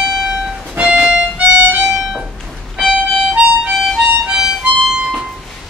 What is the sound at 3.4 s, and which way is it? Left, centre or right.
Harmonica, right.